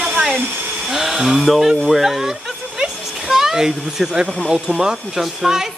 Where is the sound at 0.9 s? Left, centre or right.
Centre.